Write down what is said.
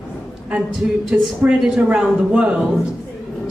And to spread it around the world.